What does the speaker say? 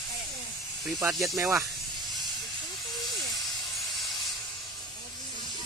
Private jet mewah.